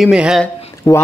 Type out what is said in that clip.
में है। वहाँ।